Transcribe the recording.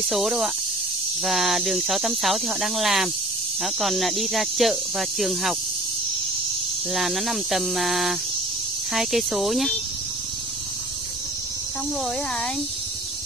Số đâu ạ. Và đường 686 thì họ đang làm. Đó, còn đi ra chợ và trường học là nó nằm tầm 2 cây số nhé. Xong rồi hả anh?